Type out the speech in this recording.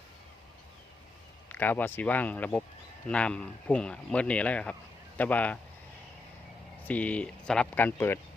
กะว่าสิวางระบบน้ำพุ่งอะเมิดนี่เลยครับ แต่ว่า สิสลับกันเปิด